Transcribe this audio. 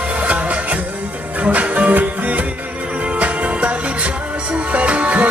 อาจเคยเป็นคนไม่ดี แต่มีเธอฉันเป็นคน